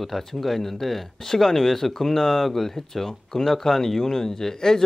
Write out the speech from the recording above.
다 증가했는데 시간에 의해서 급락을 했죠. 급락한 이유는 이제